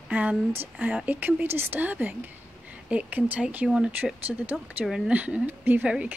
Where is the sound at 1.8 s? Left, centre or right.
Right.